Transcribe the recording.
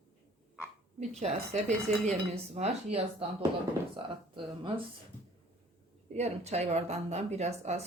Bir kase bezelyemiz var. Yazdan dolabımıza attığımız. Yarım çay bardağından biraz az.